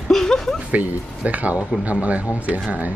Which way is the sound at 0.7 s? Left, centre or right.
Right.